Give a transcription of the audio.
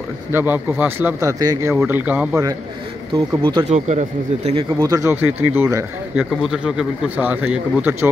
जब आपको फासला बताते हैं कि होटल कहाँ पर है तो वो कबूतर चौक का रेफरेंस देते हैं कि कबूतर चौक से इतनी दूर है या कबूतर चौक के बिल्कुल साथ है या कबूतर चौक।